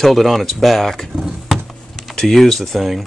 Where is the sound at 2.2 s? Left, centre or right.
Centre.